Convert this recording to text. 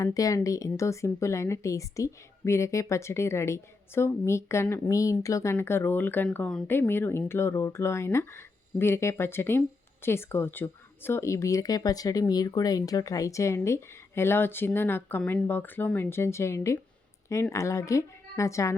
అంతే అండి, ఎంతో సింపుల్ అయిన టేస్టీ బీరకాయ పచ్చడి రెడీ. సో మీ ఇంట్లో కనుక రోలు కనుక ఉంటే మీరు ఇంట్లో రోట్లో అయినా బీరకాయ పచ్చడి చేసుకోవచ్చు. సో ఈ బీరకాయ పచ్చడి మీరు కూడా ఇంట్లో ట్రై చేయండి. ఎలా వచ్చిందో నాకు కమెంట్ బాక్స్లో మెన్షన్ చేయండి. అండ్ అలాగే నా ఛానల్.